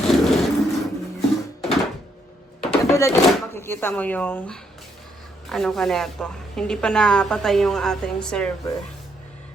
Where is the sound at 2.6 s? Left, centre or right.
Centre.